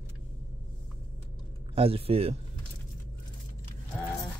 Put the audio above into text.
How's it feel?